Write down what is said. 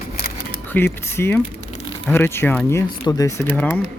Хлібці гречані 110 грам.